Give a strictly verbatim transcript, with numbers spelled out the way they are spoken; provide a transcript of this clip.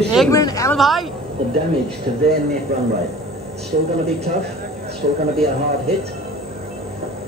एक minute Ahmad भाई। The damage to their net run rate. Still going to be tough. Still going to be a hard hit.